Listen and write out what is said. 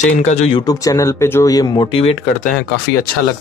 इनका जो YouTube channel पे जो ये मोटिवेट करते हैं काफ़ी अच्छा लगता।